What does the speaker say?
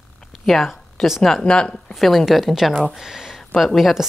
Yeah, just not feeling good in general. But we had to